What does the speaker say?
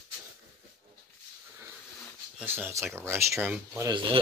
That's like a restroom. What is this?